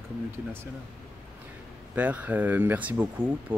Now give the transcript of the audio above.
Communauté nationale. Père, merci beaucoup pour